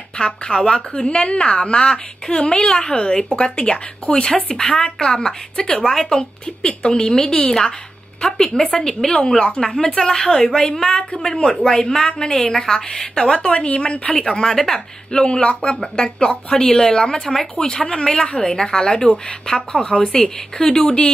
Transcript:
พับเขาว่าคือแน่นหนามากคือไม่ระเหยปกติอะ cushion 15 กรัมอะถ้าเกิดว่าไอ้ตรงที่ปิดตรงนี้ไม่ดีนะถ้าปิดไม่สนิทไม่ลงล็อกนะมันจะระเหยไวมากคือมันหมดไวมากนั่นเองนะคะแต่ว่าตัวนี้มันผลิตออกมาได้แบบลงล็อกแบบดังล็อกพอดีเลยแล้วมันทำให้ cushion มันไม่ระเหยนะคะแล้วดูพับของเขาสิคือดูดี